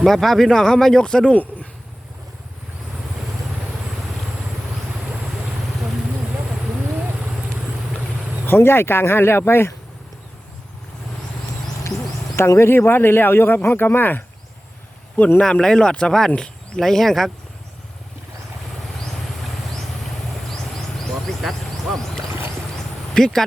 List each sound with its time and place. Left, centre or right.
0.0 s speech: centre
8.4 s speech: left
12.4 s speech: left
15.4 s speech: centre
20.5 s a sound: centre
22.3 s a sound: right
23.1 s speech: centre